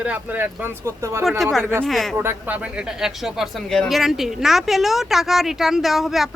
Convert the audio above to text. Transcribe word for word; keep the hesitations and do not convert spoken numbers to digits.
আপনারা অ্যাডভান্স করতে পারবেন, আমাদের করতে পারবেন, কাছ থেকে হ্যাঁ। প্রোডাক্ট পাবেন, এটা একশো percent guarantee. Guarantee, না পেলেও টাকা রিটার্ন দেওয়া হবে।